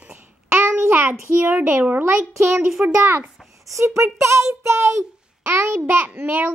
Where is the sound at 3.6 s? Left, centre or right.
Right.